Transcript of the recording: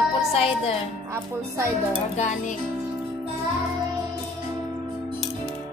Apple cider. Apple cider. Organic.